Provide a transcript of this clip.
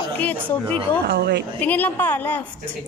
Cute, so big, oh. Oh, wait. Tingin lang pa, left.